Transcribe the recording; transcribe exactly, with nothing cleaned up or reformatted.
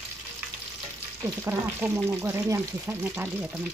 Oke, sekarang aku mau ngegoreng yang sisanya tadi ya teman.